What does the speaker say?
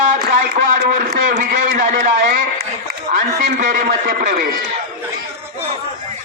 गायकवाड उर्से विजयी झालेला आहे. अंतिम फेरीमध्ये प्रवेश.